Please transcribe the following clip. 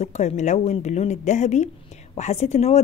سكر ملون باللون الذهبي، وحسيت ان هو.